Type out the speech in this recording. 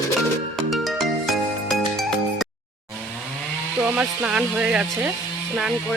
তো আমার স্নান হয়ে গেছে, স্নান করে।